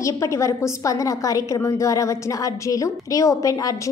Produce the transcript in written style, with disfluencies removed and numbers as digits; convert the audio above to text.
ఇప్పటి వరకు స్పందన కార్యక్రమం ద్వారా వచ్చిన అర్జీలు, రీఓపెన్ అర్జీలు.